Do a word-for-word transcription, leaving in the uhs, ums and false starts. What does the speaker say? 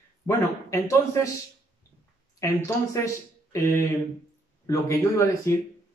Bueno, entonces, entonces eh, lo que yo iba a decir.